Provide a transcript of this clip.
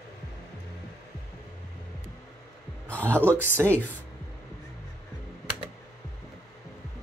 Oh, that looks safe.